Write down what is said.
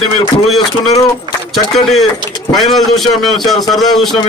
మీరు ప్రూవ్ చేసుకున్నారు. చక్కటి ఫైనల్ చూసాం మేము, చాలా సరదాగా చూసినాం.